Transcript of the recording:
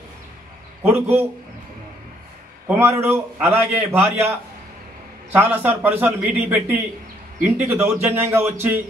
కొడుకు, కుమారుడు అలాగే భార్య చాలాసార్లు పలుసార్లు మీటింగ్ పెట్టి ఇంటికి దౌర్జన్యంగా వచ్చి.